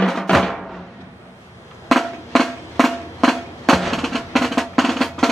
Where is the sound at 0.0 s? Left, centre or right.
Centre.